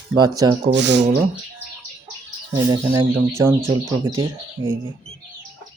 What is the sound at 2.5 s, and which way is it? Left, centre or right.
Speech, centre.